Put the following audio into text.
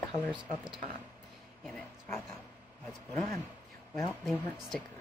Colors of the top in it. So I thought, let's put them on. Well, they weren't stickers.